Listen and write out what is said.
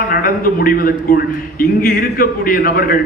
நடந்து முடிவதற்குள் இங்கு இருக்கக்கூடிய நபர்கள்.